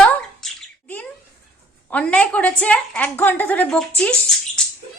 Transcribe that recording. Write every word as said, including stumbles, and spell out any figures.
দিন অন্যায় করেছে, এক ঘন্টা ধরে বকছিস।